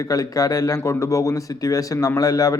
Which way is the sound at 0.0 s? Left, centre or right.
Left.